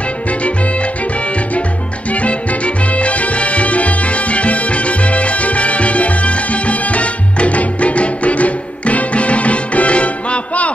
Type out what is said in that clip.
(no speech)